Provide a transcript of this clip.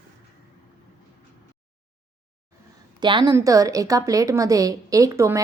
त्यानंतर एका प्लेटमध्ये एक टोमॅटो.